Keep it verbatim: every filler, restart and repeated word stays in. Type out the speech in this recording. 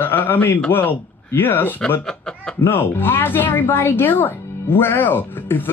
I, I mean, well, yes, but no. How's everybody doing? Well, if